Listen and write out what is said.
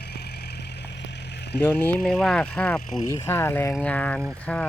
เดี๋ยวนี้ไม่ว่าค่าปุ๋ยค่าแรงงานค่า